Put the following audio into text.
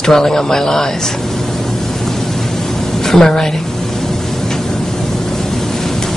Dwelling on my lies. For my writing.